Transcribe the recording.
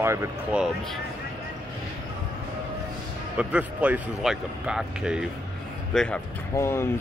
Private clubs. But this place is like a bat cave. They have tons.